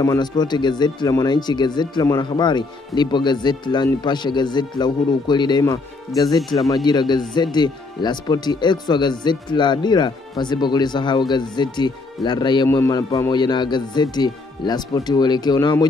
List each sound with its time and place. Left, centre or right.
0.0 s speech: centre